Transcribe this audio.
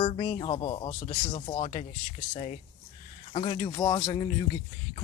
Me. Also, this is a vlog, I guess you could say. I'm gonna do vlogs. I'm gonna do.